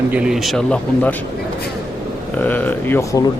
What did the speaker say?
Geliyor inşallah bunlar yok olur.